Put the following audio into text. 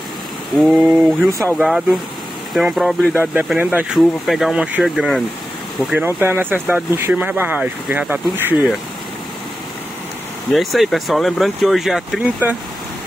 O Rio Salgado tem uma probabilidade, dependendo da chuva, pegar uma cheia grande, porque não tem a necessidade de encher mais barragem, porque já tá tudo cheia. E é isso aí, pessoal. Lembrando que hoje é 30.